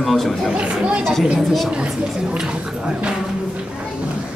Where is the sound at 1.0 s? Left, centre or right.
Centre.